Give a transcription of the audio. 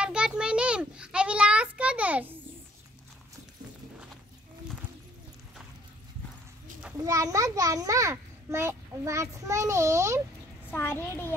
Forgot my name. I will ask others. Grandma, Grandma, what's my name? Sorry, dear.